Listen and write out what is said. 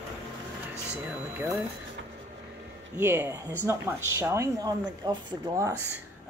Let's see how we go. Yeah, there's not much showing on the off the glass.